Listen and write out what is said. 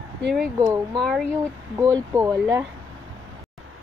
Here we go, Mario with goal pole.